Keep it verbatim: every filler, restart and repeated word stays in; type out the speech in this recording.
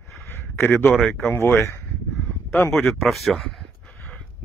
Коридоры и конвои. Там будет про все.